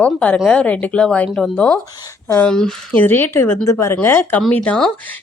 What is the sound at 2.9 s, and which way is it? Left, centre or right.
Speech, left.